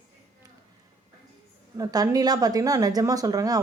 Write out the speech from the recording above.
தண்ணிலாம் பார்த்திங்கன்னா நிஜமாக சொல்கிறேங்க.